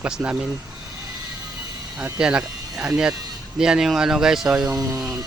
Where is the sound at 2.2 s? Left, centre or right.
Centre.